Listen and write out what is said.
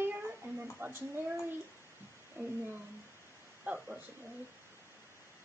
And then legendary, and then, oh, legendary.